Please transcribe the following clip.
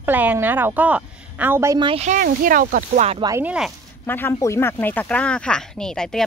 แปลงนะเราก็เอาใบไม้แห้งที่เรากวาดไว้นี่แหละ มาทำปุ๋ยหมักในตะกร้าค่ะ นี่แต่เตรียม